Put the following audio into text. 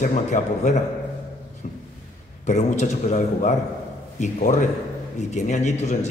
Sherman queda por fuera. Pero es un muchacho que sabe jugar y corre y tiene añitos encima.